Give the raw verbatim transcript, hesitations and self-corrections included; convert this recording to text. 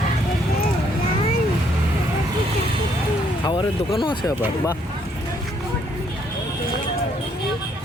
খাবারের দোকানও আছে আবার, বাহ।